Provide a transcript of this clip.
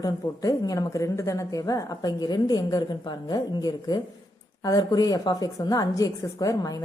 போட்டு இங்கே நமக்கு ரெண்டு தானே தேவை. அப்போ இங்கே ரெண்டு எங்கே இருக்குன்னு பாருங்க, இங்கே இருக்கு. அதற்குரிய F of X வந்து 5 X square minus.